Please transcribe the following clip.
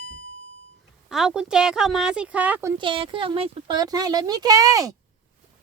เอากุญแจเข้ามาสิคะ กุญแจเครื่องไม่เปิดให้เลยมิเค